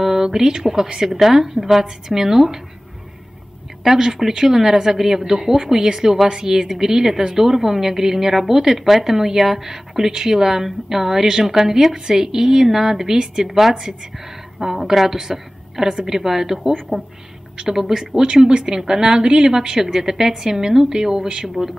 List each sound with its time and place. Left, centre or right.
0.0 s a sound: centre
0.9 s a woman's voice: centre
3.8 s a woman's voice: centre
13.5 s a woman's voice: centre
18.2 s a woman's voice: right